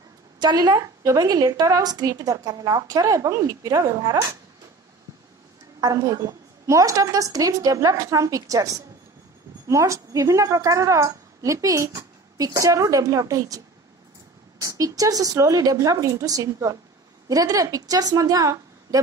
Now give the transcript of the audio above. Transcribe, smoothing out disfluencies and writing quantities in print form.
ଚାଲିଲା, ଯେଉଁପାଇଁ କି ଲେଟର ଆଉ ସ୍କ୍ରିପ୍ଟ ଦରକାର ହେଲା। ଅକ୍ଷର ଏବଂ ଲିପିର ବ୍ୟବହାର ଆରମ୍ଭ ହେଇଗଲା। Most of the script developed from pictures. Most ବିଭିନ୍ନ ପ୍ରକାରର ଲିପି ପିକ୍ଚରରୁ ଡେଭଲପଡ ହେଇଛି। Pictures slowly developed into symbol. ଧୀରେ ଧୀରେ ପିକ୍ଚର୍ସ ମଧ୍ୟ।